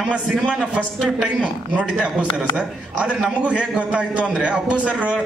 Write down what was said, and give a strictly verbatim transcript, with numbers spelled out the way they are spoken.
ನಮ್ಮ ಸಿನಿಮಾನ first time ನೋಡಿದ್ದೆ ಅಪ್ಪು ಸರ್ ಸರ್. ಆದ್ರೆ ನಮಗೂ ಹೇಗೆ ಗೊತ್ತಾಯ್ತು ಅಂದ್ರೆ ಅಪ್ಪು ಸರ್.